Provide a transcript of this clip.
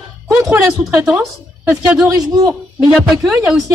Contre la sous-traitance, parce qu'il y a Derichebourg, mais il n'y a pas que, il y a aussi